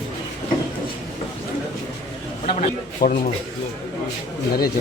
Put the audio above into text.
போடணுமா? நிறைய.